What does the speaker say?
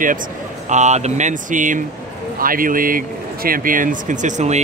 The men's team, Ivy League champions consistently.